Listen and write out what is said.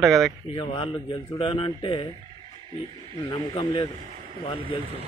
కదా. ఇక వాళ్ళు గెలుచుడానంటే నమ్మకం లేదు వాళ్ళు గెలుచుడు.